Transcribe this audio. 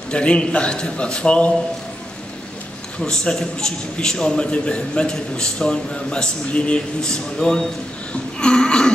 در این قحط وفا فرصت کوچیکی پیش آمده به همت دوستان و مسئولین این سالن.